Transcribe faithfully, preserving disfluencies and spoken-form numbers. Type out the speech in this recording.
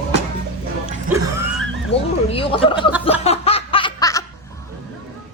먹을 이유가 사라졌어.